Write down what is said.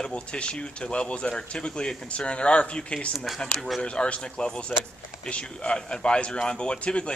Edible tissue to levels that are typically a concern. There are a few cases in the country where there's arsenic levels that issue advisory on, but what typically